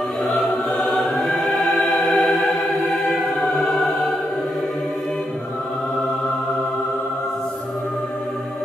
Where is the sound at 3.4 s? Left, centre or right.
Centre.